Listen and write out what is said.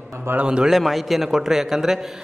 ಭಾಳ ಒಂದು ಒಳ್ಳೆ ಮಾಹಿತಿಯನ್ನು ಕೊಟ್ಟರೆ, ಯಾಕಂದರೆ.